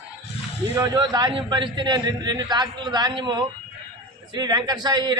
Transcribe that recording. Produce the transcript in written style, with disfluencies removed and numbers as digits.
ఈరోజు ధాన్యం పరిస్థితి, నేను రెండు ట్రాక్టర్ల ధాన్యము శ్రీ వెంకటసాయి.